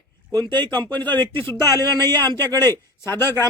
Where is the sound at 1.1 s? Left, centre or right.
Left.